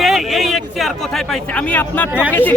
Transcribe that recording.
এই এখতিয়ার কোথায় পাইছে? আমি আপনার চোখে।